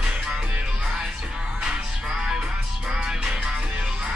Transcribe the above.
With my little eyes, I spy, I spy with my little eyes.